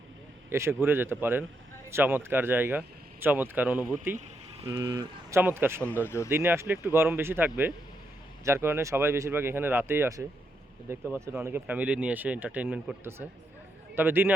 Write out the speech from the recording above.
এসে ঘুরে যেতে পারেন। চমৎকার জায়গা, চমৎকার অনুভূতি, চমৎকার সৌন্দর্য। দিনে আসলে একটু গরম বেশি থাকবে, যার কারণে সবাই বেশিরভাগ এখানে রাতেই আসে। দেখতে পাচ্ছেন অনেকে ফ্যামিলি নিয়ে এসে এন্টারটেইনমেন্ট করতেছে। তবে দিনে।